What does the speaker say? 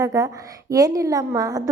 ಏನಿಲ್ಲಮ್ಮ.